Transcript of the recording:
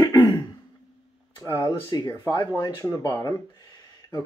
Let's see here. 5 lines from the bottom.